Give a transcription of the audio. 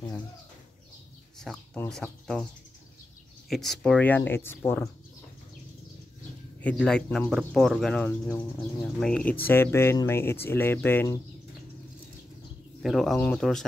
Yan. Saktong sakto. H4 yan, H4. Headlight number 4, ganon. Yung ano niya. May H7, may H11. Pero ang motor.